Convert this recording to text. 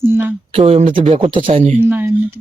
না। কেউ এমনিতে বিয়ে করতে চায়নি? না, এমনিতে।